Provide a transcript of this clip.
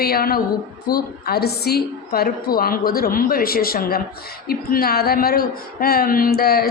தேவையான உப்பு, அரிசி, பருப்பு வாங்குவது ரொம்ப விசேஷங்க. அதே மாதிரி இந்த.